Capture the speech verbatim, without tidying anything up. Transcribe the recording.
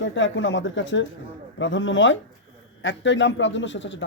এটা এখন আমাদের কাছে প্রাধান্য নয়, একটাই নাম প্রাধান্য, সেটা হচ্ছে।